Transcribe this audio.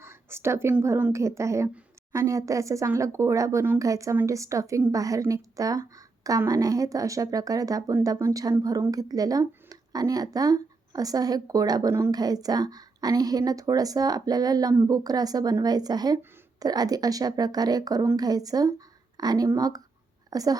Stuffing भरून घेत आहे. आणि आता याचा चांगला गोळा बनवून घ्यायचा, म्हणजे स्टफिंग बाहेर निघता कामा नये. तर अशा प्रकारे दाबून दाबून छान भरून घेतलेलं आणि आता असा हे गोळा बनवून घ्यायचा. आणि हे ना थोडंसं आपल्याला लंबुकरा असं बनवायचं आहे. तर आधी अशा प्रकारे करून घ्यायचं आणि मग असं.